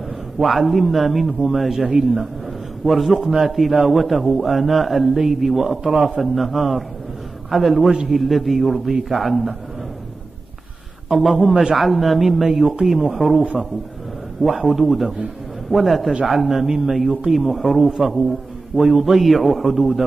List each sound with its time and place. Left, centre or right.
0.4 s a man's voice: centre
11.1 s a man's voice: centre
11.4 s a man's voice: right
11.7 s a man's voice: centre
14.4 s a man's voice: centre
18.7 s a man's voice: right
19.0 s a man's voice: centre